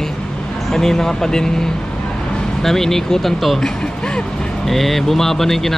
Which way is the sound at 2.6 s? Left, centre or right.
Centre.